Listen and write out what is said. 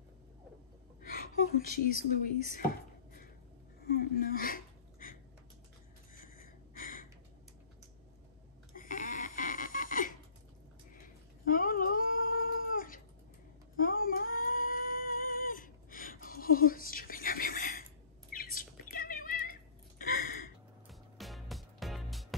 Oh, jeez Louise. Oh no. Oh Lord. Oh my. Oh, it's dripping everywhere. It's dripping everywhere.